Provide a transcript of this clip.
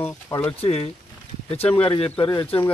వాళ్ళు వచ్చి హెచ్ఎం గారికి చెప్పారు. హెచ్ఎం.